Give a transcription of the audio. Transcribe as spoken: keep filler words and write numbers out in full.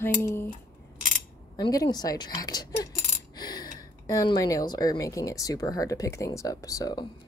Tiny. I'm getting sidetracked. And my nails are making it super hard to pick things up, so.